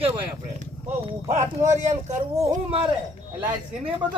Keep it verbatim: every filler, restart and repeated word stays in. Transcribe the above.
કહેવાય આપણે. પણ ઊભા જ ન રહ્યા ને કરવું હું મારે? એટલે આ સીને બધો.